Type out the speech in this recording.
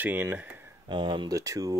The two